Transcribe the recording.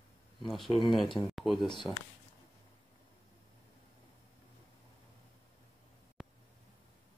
Наши вмятины находятся.